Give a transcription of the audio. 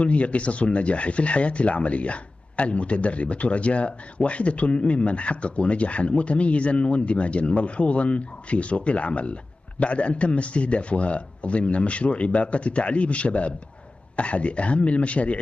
هي قصص النجاح في الحياة العملية. المتدربة رجاء واحدة ممن حققوا نجاحا متميزا واندماجا ملحوظا في سوق العمل بعد أن تم استهدافها ضمن مشروع باقة تعليم الشباب، أحد أهم المشاريع.